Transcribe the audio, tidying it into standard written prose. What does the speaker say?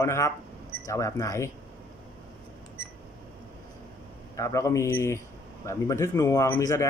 นะครับจะเอาแบบไหน ครับแล้วก็มีแบบมีบันทึกหน่วงมีแสด